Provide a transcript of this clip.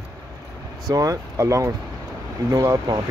So on, along with Noel Pompey.